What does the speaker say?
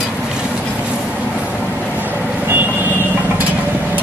(no speech)